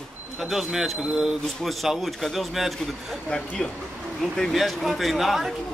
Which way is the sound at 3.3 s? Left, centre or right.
Centre.